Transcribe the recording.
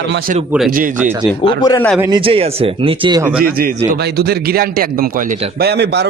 4 মাসের উপরে। জি জি জি, উপরে না ভাই, নিচেই আছে। নিচেই হবে। জি জি জি। তো ভাই দুধের গ্যারান্টি একদম কয় লিটার? ভাই আমি 12।